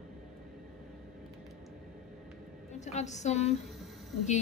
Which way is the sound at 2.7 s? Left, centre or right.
Centre.